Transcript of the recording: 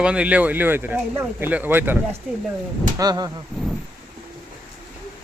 ಬಂದು ಇಲ್ಲೇ ಹೋಯ್ತೀರಿ? ಇಲ್ಲೇ ಹೋಯ್ತಾರೆ. ಇಲ್ಲೇ ಹೋಯ್ತಾರೆ. ಜಾಸ್ತಿ ಇಲ್ಲೇ ಒಯ್ಯೋದು. ಹಾಂ ಹಾಂ ಹಾಂ.